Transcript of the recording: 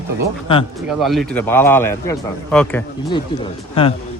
ಅದು ಈಗ ಅದು ಅಲ್ಲಿ ಇಟ್ಟಿದೆ, ಬಾಲಾಲಯ ಅಂತ ಹೇಳ್ತಾರೆ. ಇಲ್ಲಿ ಇಟ್ಟಿದ್ದಾರೆ.